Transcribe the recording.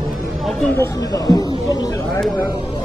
엄청 좋습니다.